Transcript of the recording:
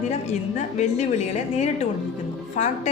ഇന്ന് വെല്ലുവിളികളെ നേരിട്ടുകൊണ്ടിരിക്കുന്നു.